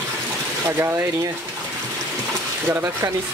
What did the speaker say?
A galerinha. Agora vai ficar nesse